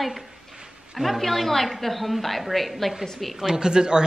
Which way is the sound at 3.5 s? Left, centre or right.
Right.